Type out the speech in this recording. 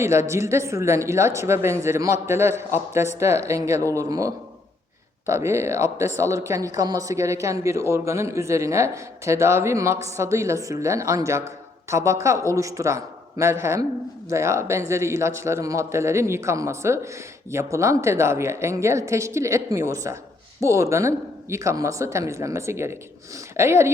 Cilde sürülen ilaç ve benzeri maddeler abdeste engel olur mu? Tabi abdest alırken yıkanması gereken bir organın üzerine tedavi maksadıyla sürülen ancak tabaka oluşturan merhem veya benzeri ilaçların, maddelerin yıkanması yapılan tedaviye engel teşkil etmiyorsa bu organın yıkanması, temizlenmesi gerekir. Eğer